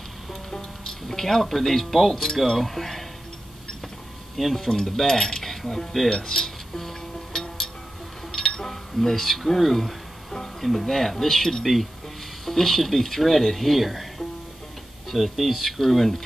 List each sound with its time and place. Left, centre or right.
1.0 s speech: centre
4.4 s speech: centre
4.6 s speech: centre
6.0 s music: centre
8.3 s a sound: centre
10.4 s speech: centre
11.6 s speech: centre